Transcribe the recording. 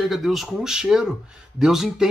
Chega a Deus com o cheiro. Deus entende.